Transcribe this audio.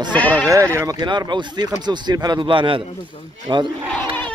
السوق راه غالي، راه ما كاين 64 65 بحال هذا ال plan هذا.